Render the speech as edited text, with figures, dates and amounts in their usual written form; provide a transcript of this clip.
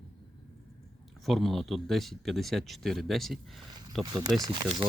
Формула тут 10, 54, 10, тобто 10 азот.